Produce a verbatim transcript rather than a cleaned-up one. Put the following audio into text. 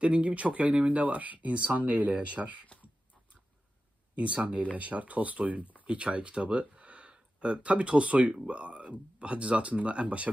Dediğim gibi çok yayın evinde var. İnsan Neyle Yaşar? İnsan Neyle Yaşar? Tolstoy'un hikaye kitabı. E, tabii Tolstoy haddi zatında en başa.